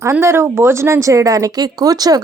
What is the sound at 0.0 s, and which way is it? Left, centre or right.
A woman's voice, right.